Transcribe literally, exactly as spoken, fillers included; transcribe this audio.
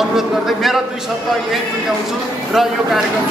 अनुरोध गर्दै मेरा दुई शब्द यहीँ टुङ्ग्याउँछु र यो कार्यक्रम।